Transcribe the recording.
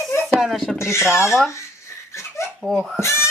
Вся наша приправа. Ох.